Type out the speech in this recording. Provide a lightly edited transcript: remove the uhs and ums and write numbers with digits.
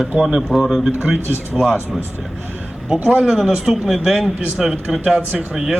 Закони про відкритість власності. Буквально на наступний день після відкриття цих реєстрів.